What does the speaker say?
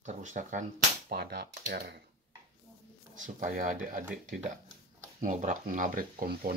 kerusakan pada R, supaya adik-adik tidak ngobrak-ngabrik komponen.